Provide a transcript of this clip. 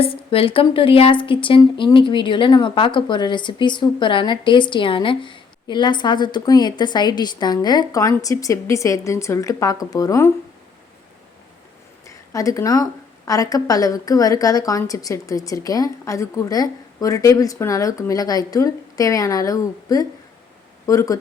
Welcome to Riyas kitchen. இன்றைக்கி வீடியோவில் நம்ம பார்க்க போகிற ரெசிபி சூப்பரான டேஸ்டியான எல்லா சாதத்துக்கும் ஏற்ற சைட் டிஷ் தாங்க. கார்ன் சிப்ஸ் எப்படி செய்யுதுன்னு சொல்லிட்டு பார்க்க போகிறோம். அதுக்கு நான் அரைக்கப் அளவுக்கு வறுக்காத கார்ன் சிப்ஸ் எடுத்து வச்சுருக்கேன். அது கூட ஒரு டேபிள் ஸ்பூன் அளவுக்கு மிளகாய்த்தூள், தேவையான அளவு உப்பு, ஒரு கொத்து.